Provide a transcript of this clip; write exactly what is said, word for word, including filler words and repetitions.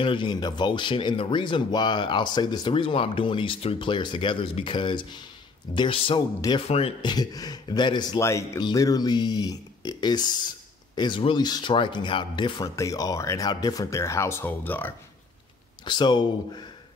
Energy and devotion. And the reason why I'll say this, the reason why I'm doing these three players together is because they're so different that it's like literally it's, it's really striking how different they are and how different their households are. So